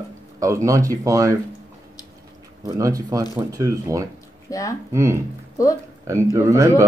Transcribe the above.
I was 95, 95.2 this morning. Yeah. Good. And remember.